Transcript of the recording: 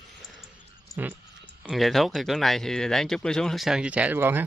Về thuốc thì cửa này thì để chút nữa xuống Sơn chia sẻ cho bà con ha.